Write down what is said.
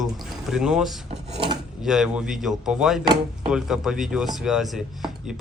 Принос. Я его видел по Вайберу, только по видеосвязи. И